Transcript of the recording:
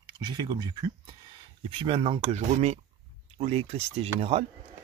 J'ai fait comme j'ai pu. Et puis maintenant que je remets l'électricité générale.